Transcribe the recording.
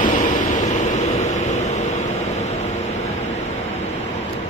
(no speech)